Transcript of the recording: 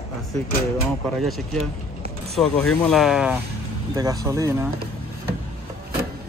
Así que vamos para allá a chequear. So, cogimos la de gasolina.